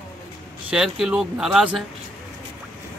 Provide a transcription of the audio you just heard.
शहर के लोग नाराज़ हैं।